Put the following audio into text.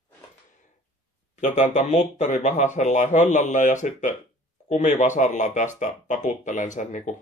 Jätän tämän mutterin vähän sellainen höllälle ja sitten kumivasaralla tästä taputtelen sen niinku.